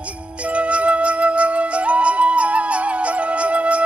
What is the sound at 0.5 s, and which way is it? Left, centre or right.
Flute, right.